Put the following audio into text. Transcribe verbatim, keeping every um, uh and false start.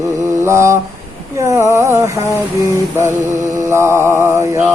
ইয়া হাবিবাল্লাহ। ইয়া।